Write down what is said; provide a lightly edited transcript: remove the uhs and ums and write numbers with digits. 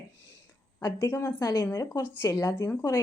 അധികം മസാലയൊന്നുമില്ല, കുറച്ച് എല്ലാത്തിനും കുറേ.